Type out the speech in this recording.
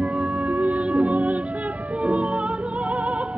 Il dolce suono.